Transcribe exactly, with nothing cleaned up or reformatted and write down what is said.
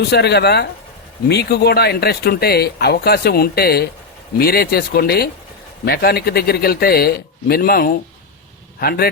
చూశారు కదా, మీకు కూడా ఇంట్రెస్ట్ ఉంటే, అవకాశం ఉంటే మీరే చేసుకోండి. మెకానిక్ దగ్గరికి వెళ్తే మినిమం హండ్రెడ్.